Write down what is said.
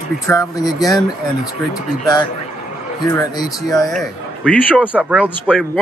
To be traveling again, and it's great to be back here at ATIA. Will you show us that Braille display